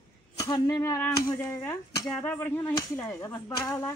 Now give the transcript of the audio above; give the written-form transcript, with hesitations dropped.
फरने में आराम हो जाएगा, ज़्यादा बढ़िया नहीं खिलाएगा, बस बड़ा वाला।